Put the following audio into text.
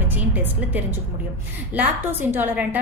Gene டெஸ்ட்டில் தெரிஞ்சுக்க முடியும். லாக்டோஸ் இன்டாலரண்ட்டாக.